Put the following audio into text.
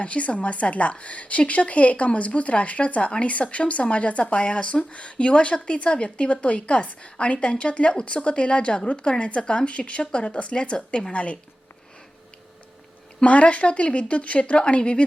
संवाद साधला. शिक्षक हे एका मजबूत राष्ट्राचा आणि सक्षम समाजाचा पाया असून युवाशक्तीचा व्यक्तिमत्व विकास आणि त्यांच्यातल्या उत्सुकतेला जागृत करण्याचं काम शिक्षक करत असल्याचं ते म्हणाले. महाराष्ट्रातील विद्युत क्षेत्र आणि विविध.